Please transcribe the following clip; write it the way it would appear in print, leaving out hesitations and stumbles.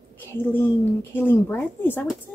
Kayleen Bradley, is that what it says?